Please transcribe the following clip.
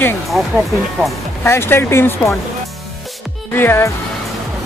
Hashtag Team Spawn. Hashtag Team Spawn. We have.